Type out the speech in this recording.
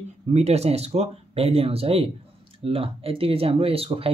Metre चाहिँ यसको भ्याल्यु आउँछ है। ल, यत्तिकै चाहिँ हाम्रो यसको।